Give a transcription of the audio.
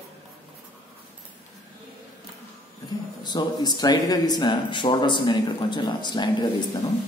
So ఈ స్ట్రైట్గా గీసిన షోల్డర్స్ నేను ఇక్కడ కొంచెం ఇలా స్లాంట్గా తీస్తాను.